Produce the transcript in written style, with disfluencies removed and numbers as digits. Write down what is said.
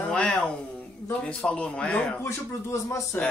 Não é um... Não, que nem você falou, não é... Não puxa por duas maçãs.